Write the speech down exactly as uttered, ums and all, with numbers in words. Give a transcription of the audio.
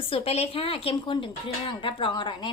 สุดๆไปเลยค่ะ เข้มข้นถึงเครื่อง รับรองอร่อยแน่